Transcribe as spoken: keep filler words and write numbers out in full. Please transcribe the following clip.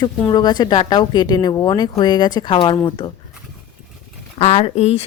কুমড়ো গাছের ডাঁটাও কেটে নেব, অনেক হয়ে গেছে খাওয়ার মতো। আর এই।